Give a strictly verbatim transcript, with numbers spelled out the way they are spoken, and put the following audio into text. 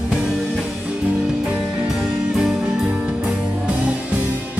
(no speech)